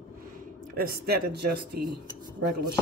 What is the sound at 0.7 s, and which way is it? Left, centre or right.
Speech, right.